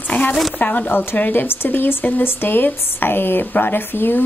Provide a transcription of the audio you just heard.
I haven't found alternatives to these in the States. I brought a few.